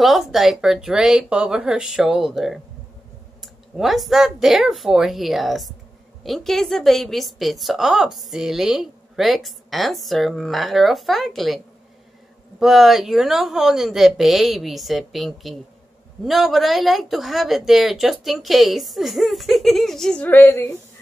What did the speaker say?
Cloth diaper draped over her shoulder. "What's that there for?" he asked. "In case the baby spits up, silly," Rex answered matter-of-factly. "But you're not holding the baby," said Pinky. "No, but I like to have it there just in case." She's ready.